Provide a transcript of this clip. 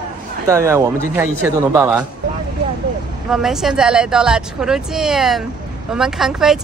但愿我们今天一切都能办完。我们现在来到了出入境，我们看快。